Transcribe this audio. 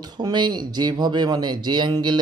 প্রথমেই যেভাবে মানে যে অ্যাঙ্গেলে।